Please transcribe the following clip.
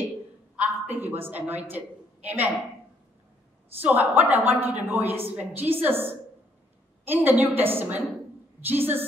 After he was anointed. Amen. So what I want you to know is when Jesus, in the New Testament, Jesus